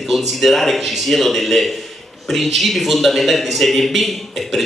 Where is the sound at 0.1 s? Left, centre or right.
Centre.